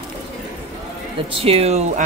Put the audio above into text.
The two